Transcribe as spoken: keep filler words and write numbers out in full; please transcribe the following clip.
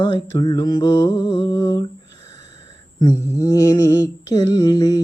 തുള്ളുമ്പോൾ നീ എനിക്കല്ലേ.